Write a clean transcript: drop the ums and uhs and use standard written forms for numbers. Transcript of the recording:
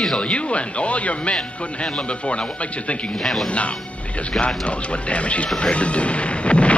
You and all your men couldn't handle him before. Now, what makes you think you can handle him now? Because God knows what damage he's prepared to do.